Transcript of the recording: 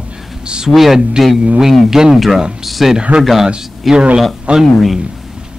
Swiadwingendra, said Hergest, Earl o' Unrein.